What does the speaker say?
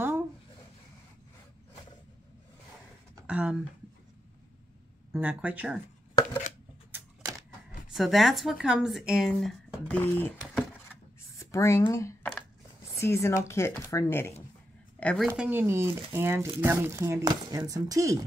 I'm not quite sure. So that's what comes in the spring seasonal kit for knitting. Everything you need and yummy candies and some tea.